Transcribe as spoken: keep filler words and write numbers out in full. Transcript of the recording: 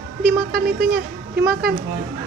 Dimakan itunya, dimakan.